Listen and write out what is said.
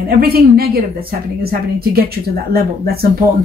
And everything negative that's happening is happening to get you to that level. That's important.